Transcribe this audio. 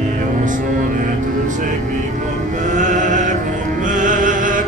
Io sono e tu sei qui con me, con me.